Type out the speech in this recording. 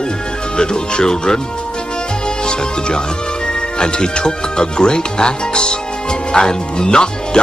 Little children, said the giant, and he took a great axe and knocked